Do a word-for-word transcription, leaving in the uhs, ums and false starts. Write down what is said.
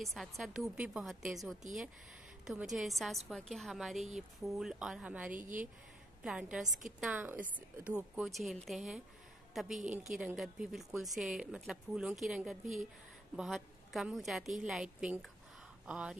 के साथ साथ धूप भी बहुत तेज़ होती है। तो मुझे एहसास हुआ कि हमारे ये फूल और हमारे ये प्लांटर्स कितना इस धूप को झेलते हैं, तभी इनकी रंगत भी बिल्कुल से, मतलब फूलों की रंगत भी बहुत कम हो जाती है, लाइट पिंक। और।